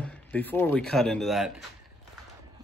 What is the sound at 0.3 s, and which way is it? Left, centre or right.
Speech, centre.